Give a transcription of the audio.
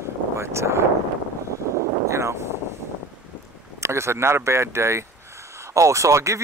But, you know, like I said, not a bad day. Oh, so I'll give